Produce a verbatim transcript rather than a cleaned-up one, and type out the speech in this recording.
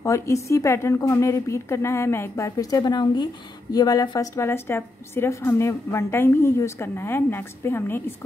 और इसी पैटर्न को हमने रिपीट करना है। मैं एक बार फिर से बनाऊंगी। ये वाला फर्स्ट वाला स्टेप सिर्फ हमने वन टाइम ही यूज़ करना है, नेक्स्ट पे हमने इसको।